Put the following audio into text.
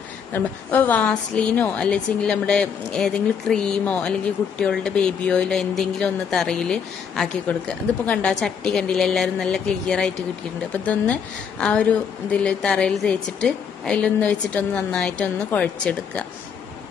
അപ്പോൾ വാസ്ലീനോ അല്ലെങ്കിൽ നമ്മുടെ ഏതെങ്കിലും ക്രീമോ അല്ലെങ്കിൽ കുട്ടികളുടെ ബേബി ഓയിലോ എന്തെങ്കിലും ഒന്ന് തറയിൽ ആക്കി കൊടുക്കുക. ഇതിപ്പോൾ കണ്ടോ, ചട്ടി കണ്ടില്ല, എല്ലാവരും നല്ല ക്ലിയർ ആയിട്ട് കിട്ടിയിട്ടുണ്ട്. അപ്പോൾ ഇതൊന്ന് ആ ഒരു ഇതിൽ തറയിൽ തേച്ചിട്ട് അതിലൊന്ന് വെച്ചിട്ടൊന്ന് നന്നായിട്ടൊന്ന് കുഴച്ചെടുക്കുക.